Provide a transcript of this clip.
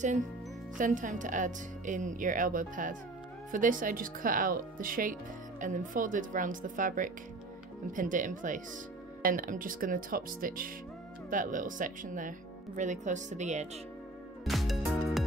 In, it's then time to add in your elbow pad. For this I just cut out the shape and then folded round the fabric and pinned it in place. And I'm just going to top stitch that little section there, really close to the edge.